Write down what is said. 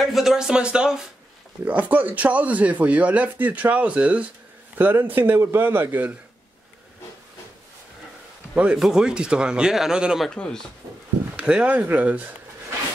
Have you put the rest of my stuff? I've got trousers here for you. I left the trousers because I don't think they would burn that good. Mami, beruhig dich doch einmal. Yeah, I know they're not my clothes. They are your clothes.